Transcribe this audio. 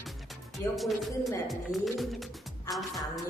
ยกมือขึ้นแบบนี้ เอา3